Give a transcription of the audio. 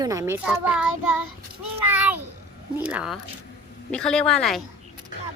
อยู่ไหนเม็ดป๊อก สบายเลยนี่ไง นี่เหรอ นี่เขาเรียกว่าอะไร